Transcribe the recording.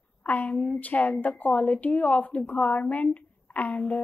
I am check the quality of the garment and.